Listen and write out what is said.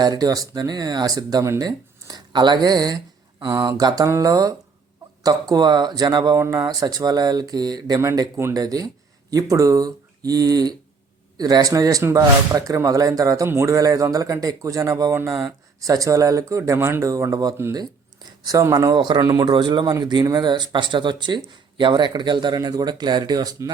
Clarity వస్తుందని ఆశిద్దామండి. అలాగే గతంలో తక్కువ జనాభా ఉన్న సచివాలయాలకి డిమాండ్ ఎక్కువ ఉండేది. ఇప్పుడు ఈ రేషనలైజేషన్ ప్రక్రియ మొదలైన తర్వాత 3500 కంటే ఎక్కువ జనాభా ఉన్న సచివాలయాలకు డిమాండ్ ఉండబోతుంది. సో మనం ఒక 2-3 రోజుల్లో మనకి దీని మీద స్పష్టత వచ్చి ఎవరు ఎక్కడికి వెళ్తారనేది కూడా క్లారిటీ వస్తుంది.